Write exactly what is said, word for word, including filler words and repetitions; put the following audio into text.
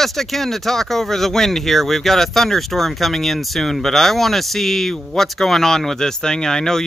Best I can to talk over the wind here. We've got a thunderstorm coming in soon, but I want to see what's going on with this thing. I know